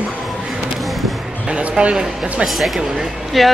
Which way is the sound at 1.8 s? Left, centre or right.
Right.